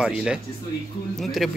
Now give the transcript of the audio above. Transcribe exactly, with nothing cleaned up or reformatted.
Ariile. Nu trebuie.